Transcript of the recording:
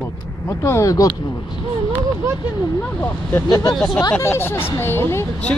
Ма то е готино, бе. То е много готино, много. Ние в колата ли ще сме, или? Ще.